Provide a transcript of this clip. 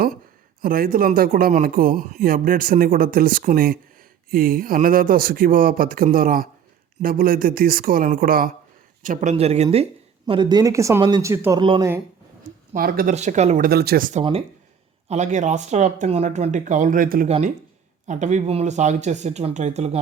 రైతులంతా కూడా మనకు ఈ అప్డేట్స్ అన్నీ కూడా తెలుసుకుని ఈ అన్నదాత సుఖీభవ పథకం ద్వారా డబ్బులు అయితే తీసుకోవాలని కూడా చెప్పడం జరిగింది. మరి దీనికి సంబంధించి త్వరలోనే మార్గదర్శకాలు విడుదల చేస్తామని, అలాగే రాష్ట్ర వ్యాప్తంగా ఉన్నటువంటి కౌలు రైతులు కానీ, అటవీ భూములు సాగు చేసేటువంటి రైతులు కానీ.